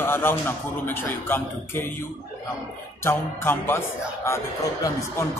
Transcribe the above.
Around Nakuru, make sure you come to KU Town Campus. The program is on.